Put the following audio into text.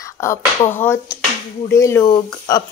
बहुत बूढ़े लोग।